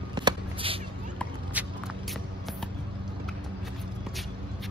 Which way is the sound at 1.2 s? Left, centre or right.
Centre.